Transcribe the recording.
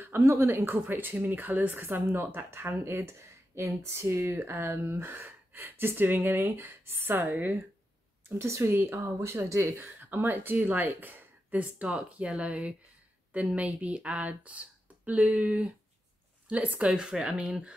I'm not going to incorporate too many colours because I'm not that talented into just doing any. So I'm just really, oh, what should I do? I might do like this dark yellow, then maybe add blue. Let's go for it. I mean,